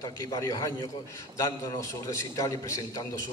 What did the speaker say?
Aquí varios años dándonos su recital y presentando su